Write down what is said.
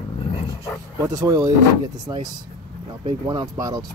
What this oil is, you get this nice, big 1 ounce bottle. It's